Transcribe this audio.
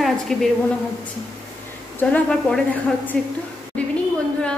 আজকে বেরোবো না ভাবছি। চলো আবার পরে দেখা হচ্ছে একটু। গুড ইভিনিং বন্ধুরা।